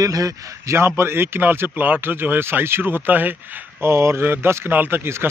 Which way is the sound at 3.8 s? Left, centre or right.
Right.